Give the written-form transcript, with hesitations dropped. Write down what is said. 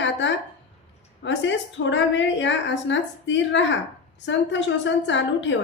आता असेच थोडा वेळ या आसनात स्थिर राहा. संथ श्वसन चालू ठेवा.